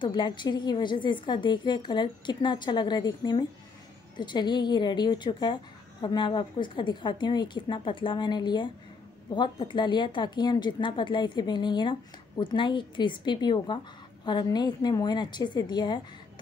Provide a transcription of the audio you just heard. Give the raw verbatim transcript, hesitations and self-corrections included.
तो black chilli की वजह से इसका देख रहे हैं कलर कितना अच्छा लग रहा है देखने में। तो चलिए ये रेडी हो चुका है और मैं अब आपको इसका दिखाती हूँ ये कितना पतला मैंने लिया है। बहुत पतला लिया है ताकि हम जितना पतला इसे बेलेंगे ना उतना ही क्रिस्पी भी होगा। और हमने इसमें मोयन अच्छे से दिया है।